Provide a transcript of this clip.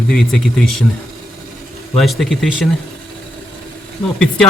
Дивіться, які тріщини. Бачите, які тріщини? Ну, підстяг.